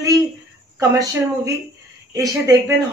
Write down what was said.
Commercial movie, এসে দেখবেন।